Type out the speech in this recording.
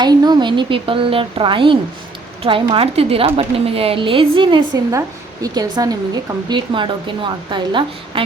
I know many people are trying, try ಮಾಡ್ತಿದ್ದೀರಾ, but ನಿಮಗೆ ಲೇಸಿನೆಸ್ಸಿಂದ ಈ ಕೆಲಸ ನಿಮಗೆ ಕಂಪ್ಲೀಟ್ ಮಾಡೋಕ್ಕೇನೂ ಆಗ್ತಾಯಿಲ್ಲ. ಆ್ಯಂಡ್.